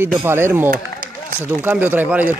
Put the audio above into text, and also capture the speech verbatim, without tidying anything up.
Palermo, c'è stato un cambio tra i pali del